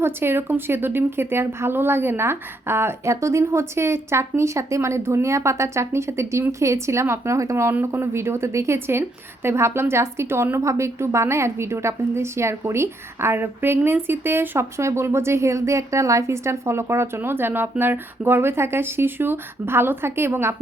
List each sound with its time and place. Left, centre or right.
0.0 s a woman's voice: right
10.6 s a woman's voice: right
14.8 s a woman's voice: right